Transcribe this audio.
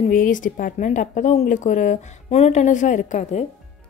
Various department. அப்போ தான் உங்களுக்கு ஒரு மோனோட்டனஸாக இருக்காது.